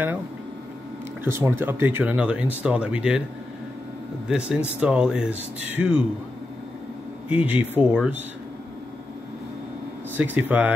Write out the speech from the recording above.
Just wanted to update you on another install that we did. This install is two EG4s, 65